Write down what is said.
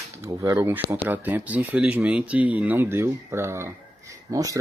Houveram alguns contratempos, infelizmente não deu para mostrar.